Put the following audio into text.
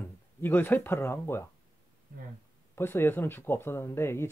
이걸 설파를 한 거야. 네. 벌써 예수는 죽고 없어졌는데 이